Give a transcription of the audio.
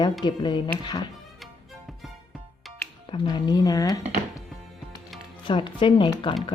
แล้วเก็บเลยนะคะ ประมาณนี้นะ สอดเส้นไหนก่อนก็